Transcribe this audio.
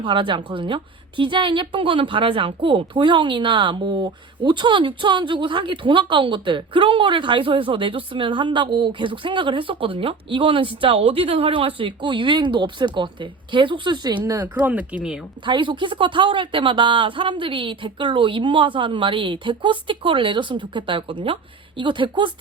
바라지 않거든요. 디자인 예쁜 거는 바라지 않고 도형이나 뭐 5,000원, 6,000원 주고 사기 돈 아까운 것들, 그런 거를 다이소에서 내줬으면 한다고 계속 생각을 했었거든요. 이거는 진짜 어디든 활용할 수 있고 유행도 없을 것 같아. 계속 쓸 수 있는 그런 느낌이에요. 다이소 키스커 타올 할 때마다 사람들이 댓글로 입 모아서 하는 말이 데코 스티커를 내줬으면 좋겠다 였거든요. 이거 데코